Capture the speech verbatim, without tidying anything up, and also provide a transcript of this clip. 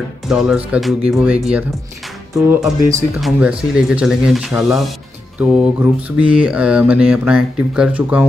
Dollars का जो give away किया था। तो अब बेसिक हम वैसे ही लेके चलेंगे इंशाल्लाह। तो ग्रुप्स भी आ, मैंने अपना एक्टिव कर चुका हूँ।